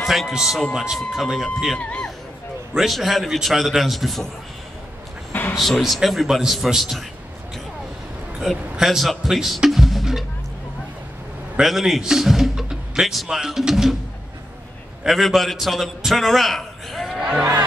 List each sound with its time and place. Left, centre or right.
0.0 s a sound: centre
0.3 s a man's voice: centre
1.8 s speech: left
2.7 s a man's voice: centre
5.6 s a man's voice: centre
8.4 s a man's voice: centre
11.6 s a man's voice: centre
15.0 s a man's voice: centre
16.1 s a sound: centre
17.2 s music: centre